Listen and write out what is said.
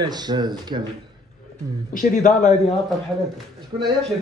كامل. واش هذه ضالة هذه هابطة بحال هكا؟ شكون هي؟